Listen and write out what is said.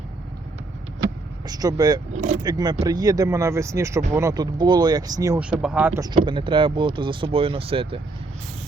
Щоб як ми приїдемо навесні, щоб воно тут було, як снігу ще багато, щоб не треба було то за собою носити.